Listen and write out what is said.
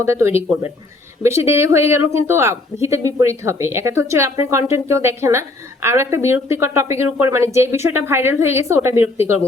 মধ্যে তৈরি করবেন। বেশি দেরি হয়ে গেল কিন্তু হিতে বিপরীত হবে। একে তো হচ্ছে আপনার কন্টেন্ট কেউ দেখে না, আরও একটা বিরক্তিকর টপিকের উপর, মানে যে বিষয়টা ভাইরাল হয়ে গেছে ওটা বিরক্তিকর।